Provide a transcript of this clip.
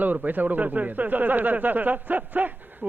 ஒரு பைசா கூட கொடுக்க முடியாது.